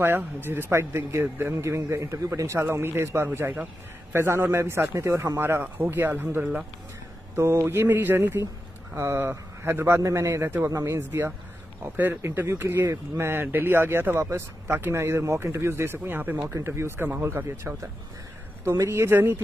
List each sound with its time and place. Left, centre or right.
0.0 s a man's voice: right
16.6 s a man's voice: right